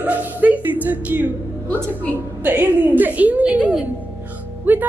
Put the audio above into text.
They took you. Who took me? The aliens. The aliens. We thought.